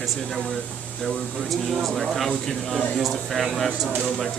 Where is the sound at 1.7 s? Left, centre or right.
Centre.